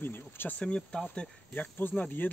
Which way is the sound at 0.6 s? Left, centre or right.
Centre.